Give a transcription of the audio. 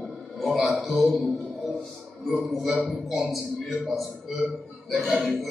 Nos râteaux, nos ne pouvaient plus continuer parce que les caniveaux.